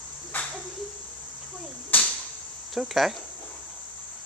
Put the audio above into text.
It's okay.